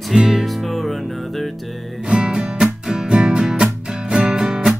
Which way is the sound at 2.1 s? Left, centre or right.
Centre.